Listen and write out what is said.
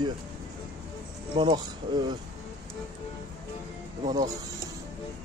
Immer noch.